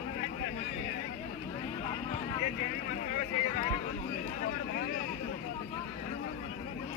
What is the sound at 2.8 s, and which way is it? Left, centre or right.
Boat, left.